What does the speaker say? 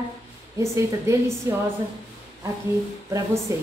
Receita deliciosa aqui pra vocês.